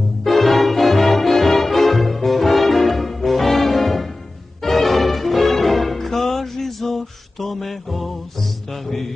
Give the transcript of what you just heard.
Кажи, зошто ме остави?